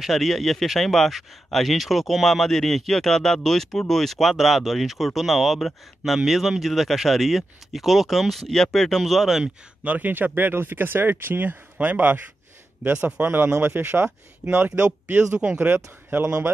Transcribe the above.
Caixaria ia fechar embaixo. A gente colocou uma madeirinha aqui, ó, que ela dá 2 por 2, quadrado. A gente cortou na obra, na mesma medida da caixaria, e colocamos e apertamos o arame. Na hora que a gente aperta, ela fica certinha lá embaixo. Dessa forma ela não vai fechar e na hora que der o peso do concreto, ela não vai.